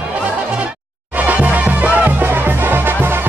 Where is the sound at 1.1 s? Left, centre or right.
Right.